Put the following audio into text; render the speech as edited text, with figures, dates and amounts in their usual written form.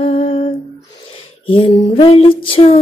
என் வெளிச்சம்.